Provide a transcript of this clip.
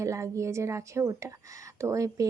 লাগিয়ে যে রাখে ওটা। তো ওই।